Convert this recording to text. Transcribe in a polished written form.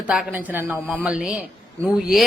తాకనించనన్నావు మమ్మల్ని. నువ్వు ఏ